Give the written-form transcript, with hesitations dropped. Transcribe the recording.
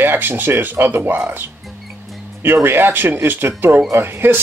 Reaction says otherwise. Your reaction is to throw a hissy.